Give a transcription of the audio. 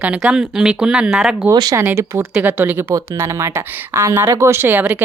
కనుక మీకున్న నరఘోష అనేది పూర్తిగా తొలగిపోతుందన్నమాట. ఆ నరఘోష ఎవరికైతే